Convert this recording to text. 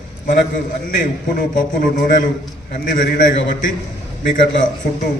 మనకు అన్ని ఉప్పులు, పప్పులు, నూనెలు అన్నీ పెరిగినాయి కాబట్టి మీకు అట్లా ఫుడ్.